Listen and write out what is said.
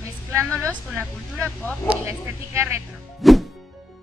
Mezclándolos con la cultura pop y la estética retro.